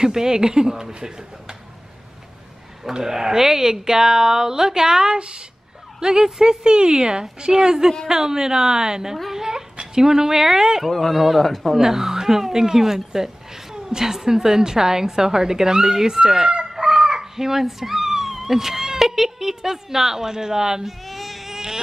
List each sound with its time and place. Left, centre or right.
0.0 s speech: centre
2.8 s speech: centre
10.9 s a man's voice: centre
11.7 s speech: centre
21.0 s baby cry: centre